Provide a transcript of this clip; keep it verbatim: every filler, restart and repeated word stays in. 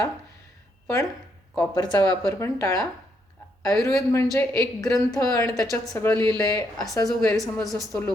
पण कॉपरचा वापर पण टाळा. आयुर्वेद म्हणजे एक ग्रंथ आणि त्याच्यात सगळं लिहिलं आहे असा जो गैरसमज असतो.